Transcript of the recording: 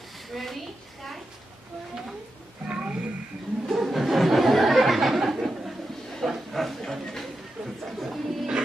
Ready, guys?